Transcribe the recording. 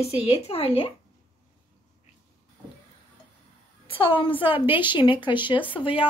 Yeterli. Tavamıza 5 yemek kaşığı sıvı yağ.